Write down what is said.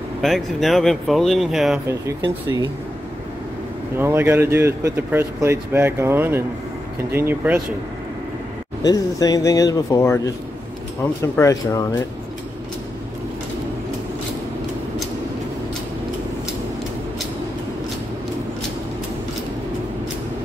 Bags have now been folded in half, as you can see. And all I got to do is put the press plates back on and continue pressing. This is the same thing as before, just pump some pressure on it.